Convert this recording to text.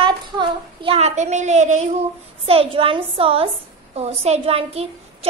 यहाँ पे मैं ले रही हूँ शेजवान सॉस, शेजवान की।